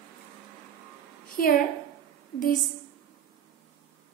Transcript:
Here this